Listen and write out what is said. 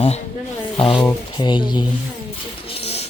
Au phe yi.